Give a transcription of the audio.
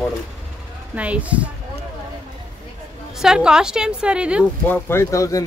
Model. Nice sir. Cost ಏನು sir ಇದು? 5000.